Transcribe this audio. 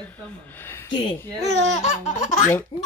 ¿Qué?